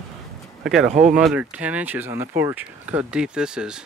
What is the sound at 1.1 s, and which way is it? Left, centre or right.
Speech, centre.